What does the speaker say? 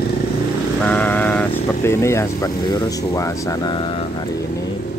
Nah, seperti ini ya Sobat Ngliyur suasana hari ini.